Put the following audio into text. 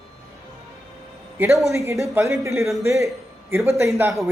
இடஒதுக்கீடு 18இலிருந்து 25ஆக.